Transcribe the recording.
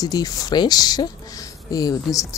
Ziri fresh, nizo.